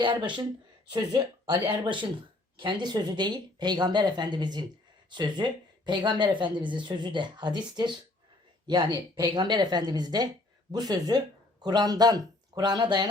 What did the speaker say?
Erbaş'ın sözü Ali Erbaş'ın kendi sözü değil, Peygamber Efendimizin sözü. Peygamber Efendimizin sözü de hadistir. Yani Peygamber Efendimiz de bu sözü Kur'an'a dayanarak.